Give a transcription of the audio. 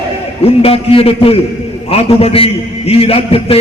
ഉണ്ടാക്കിയെടുത്ത് അതുവഴി ഈ രാജ്യത്തെ.